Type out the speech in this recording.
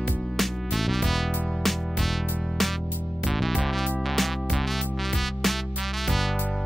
(no speech)